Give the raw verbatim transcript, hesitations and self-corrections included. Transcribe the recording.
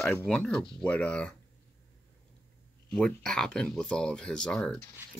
I wonder what uh what happened with all of his art.